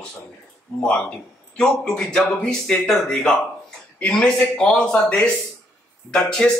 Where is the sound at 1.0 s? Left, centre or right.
Centre.